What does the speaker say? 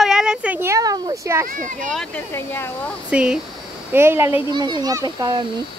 Ya le enseñé a la muchacha. Yo te enseñé a vos. Sí. Ey, la lady me enseñó a pescar a mí.